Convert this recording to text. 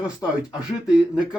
Зростають, а жити не.